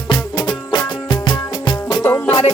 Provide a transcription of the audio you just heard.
তোমার।